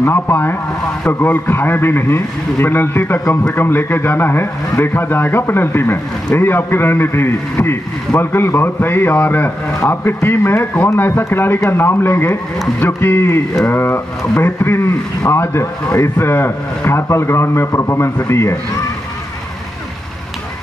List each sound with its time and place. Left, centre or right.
0.0 s speech: left